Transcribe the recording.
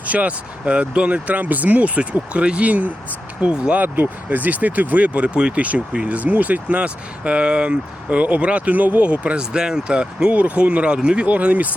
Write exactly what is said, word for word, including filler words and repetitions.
Час е, Дональд Трамп змусить українську владу здійснити вибори політичні в Україні, змусить нас е, е, обрати нового президента, нову Верховну Раду, нові органи місцевого.